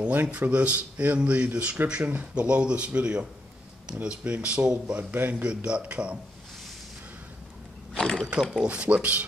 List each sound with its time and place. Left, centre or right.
0.1 s speech: right
8.0 s ratchet: centre
8.6 s speech: right